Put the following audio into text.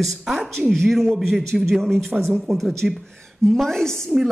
Atingiram o objetivo de realmente fazer um contratipo mais similar.